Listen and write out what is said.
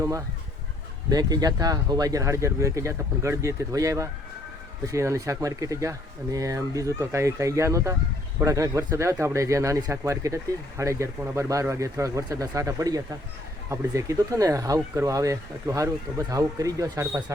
માં બેંકે ગયા હતા, 11:15, 11:30 બેંકે ગયા હતા, પણ ગળદી હતી તો વહી આવ્યા. પછી નાની શાક માર્કેટે ગયા અને આમ બીજું તો કાંઈ કાંઈ ગયા નહોતા. થોડા ઘણા વરસાદ આવ્યો હતો. આપણે જે નાની શાક માર્કેટ હતી, 11:30, 11:45, 12 વાગે થોડાક વરસાદના સાટા પડી ગયા હતા. આપણે જે કીધું હતું ને હાવુક કરવા આવે એટલું સારું, તો બસ હાવુક કરી ગયો 4-5.